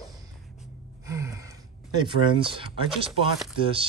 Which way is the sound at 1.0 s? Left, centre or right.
Centre.